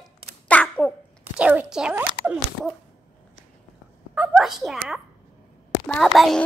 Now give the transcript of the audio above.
Takut cewek-cewek temanku. Apa sih ya? Bye bye.